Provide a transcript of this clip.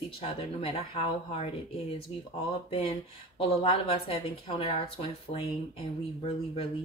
Each other, no matter how hard it is. We've all been, well, a lot of us have encountered our twin flame, and we really, really